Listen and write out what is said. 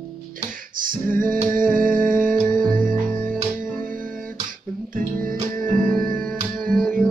Cementerio.